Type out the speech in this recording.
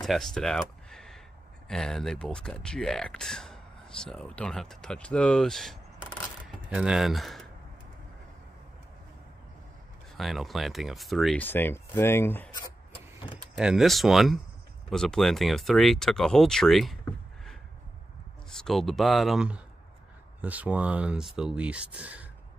Test it out, and they both got jacked. So don't have to touch those. And then final planting of three, same thing. And this one was a planting of three, took a whole tree, sculled the bottom. This one's the least.